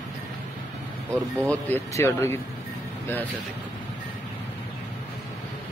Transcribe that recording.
और बहुत ही अच्छे ऑर्डर की भैंस है। देखो।